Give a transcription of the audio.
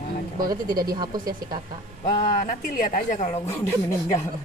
Berarti tidak dihapus ya si kakak? Nanti lihat aja kalau gue udah meninggal.